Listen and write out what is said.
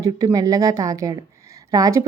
జుట్టు మెల్లగా తాకాడు. రాజు.